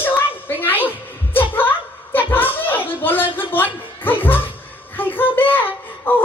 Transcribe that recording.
เป็นไง เจ็บท้อง เจ็บท้องพี่ ขึ้นบนเลยขึ้นบน ใครฆ่าใครฆ่าแม่ โอ้